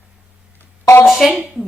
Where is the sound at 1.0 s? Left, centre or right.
Centre.